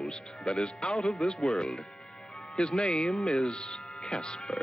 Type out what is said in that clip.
That is out of this world. His name is Casper.